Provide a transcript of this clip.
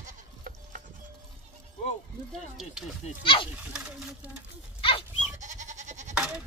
Wow. Tez, tez, tez, tez, tez.